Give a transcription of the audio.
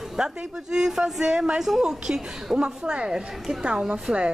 Dá tempo de fazer mais um look, uma flare. Que tal uma flare?